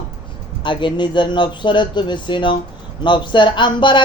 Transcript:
আগে নিজের নফসরে তুমি চিনো, নফসের আম্বারা।